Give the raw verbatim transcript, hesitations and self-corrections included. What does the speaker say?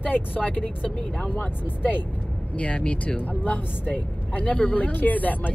Steak so I could eat some meat. I want some steak. Yeah, me too. I love steak. I never really Love cared that much.